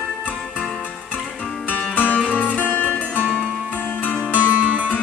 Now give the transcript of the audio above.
(no speech)